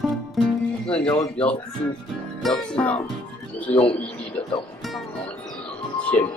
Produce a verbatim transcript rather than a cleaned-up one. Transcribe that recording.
那人家会比较舒服，比较自然，就是用伊利的豆，然后线。